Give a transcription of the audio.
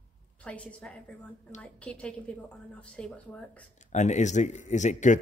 Places for everyone and like keep taking people on and off, see what works. And is it good?